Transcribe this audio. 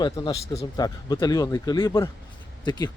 Это наш, скажем так, батальонный калибр. Таких.